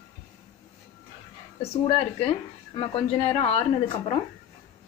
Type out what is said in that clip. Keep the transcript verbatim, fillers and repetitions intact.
இப்போ சூடாக இருக்குது. நம்ம கொஞ்ச நேரம் ஆறுனதுக்கப்புறம்.